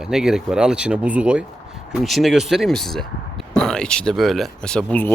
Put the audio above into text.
Ne gerek var? Al içine buzu koy. Şunun içinde göstereyim mi size? Ha, içi de böyle. Mesela buz.